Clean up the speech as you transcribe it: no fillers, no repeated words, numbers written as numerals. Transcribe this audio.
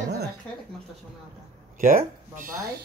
זה רק חלק מה שאתה שומע אותה. כן? בבית.